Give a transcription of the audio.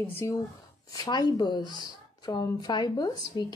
Gives you fibers. From fibers we